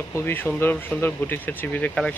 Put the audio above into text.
খুবই সুন্দর সুন্দর বুটিক্সের থ্রি পিসের কালেকশন।